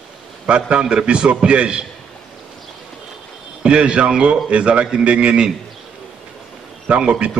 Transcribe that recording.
Batendre biso piège. Piège yango ezalaki ndenge nini? Ntango bitumba.